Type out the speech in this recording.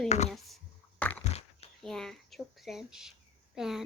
Dünyası. Ya çok güzelmiş. Beğendim.